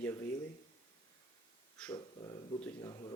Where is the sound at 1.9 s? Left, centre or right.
Centre.